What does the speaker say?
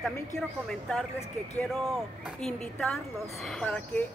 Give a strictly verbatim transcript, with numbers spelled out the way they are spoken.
También quiero comentarles que quiero invitarlos para que